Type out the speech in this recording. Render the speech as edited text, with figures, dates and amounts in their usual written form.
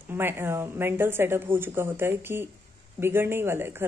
Mental setup हो चुका होता है कि बिगड़ने ही वाला है।